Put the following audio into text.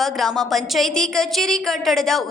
ಗ್ರಾಮ ಪಂಚಾಯಿತಿ ಕಚೇರಿ ಕಟ್ಟಡದ.